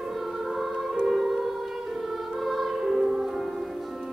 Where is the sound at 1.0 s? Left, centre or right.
Centre.